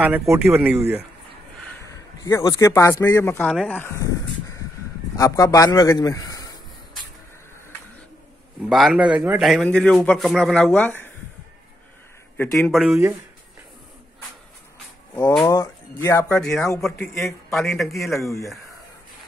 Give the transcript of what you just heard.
कोठी बनी हुई है, ठीक है। उसके पास में ये मकान है आपका 92 गज में, 92 गज में 2.5 मंजिल ऊपर कमरा बना हुआ है, ये टीन पड़ी हुई है। और ये आपका झीना ऊपर एक पानी टंकी लगी हुई है।